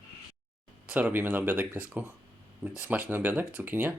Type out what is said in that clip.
Co robimy na obiadek, piesku? Smaczny obiadek? Cukinia?